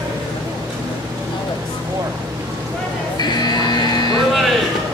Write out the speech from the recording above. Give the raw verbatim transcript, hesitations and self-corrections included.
We're ready.